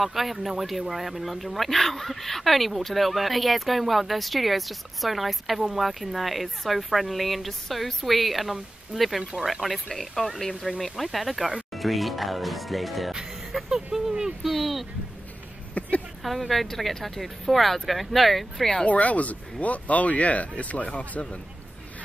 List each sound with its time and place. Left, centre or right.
0.0 s speech: centre
13.1 s music: right
14.4 s a sound: centre
15.8 s a sound: left
16.2 s a woman's voice: centre
18.9 s speech: left